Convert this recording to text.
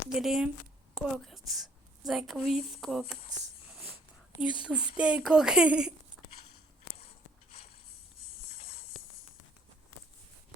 Grim Cockett. Zachary Cockett. Yusuf D. Cockett.